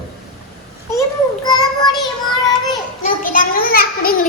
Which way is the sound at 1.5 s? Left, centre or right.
Centre.